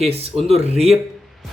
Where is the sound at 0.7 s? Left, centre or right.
Centre.